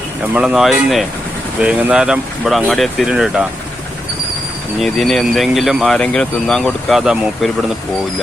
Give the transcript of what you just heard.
നമ്മളെ നായിന്നേ വൈകുന്നേരം ഇവിടെ അങ്ങാടി എത്തിയിട്ടുണ്ട് കേട്ടാ. ഇനി ഇതിന് എന്തെങ്കിലും ആരെങ്കിലും തിന്നാൻ കൊടുക്കാതെ മൂപ്പര് ഇവിടുന്ന് പോവില്ല.